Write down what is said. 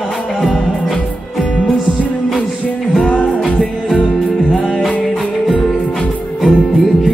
Musin musin hati.